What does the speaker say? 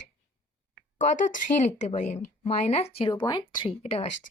কত থ্রি লিখতে পারি আমি, -0.3 এটা আসছে।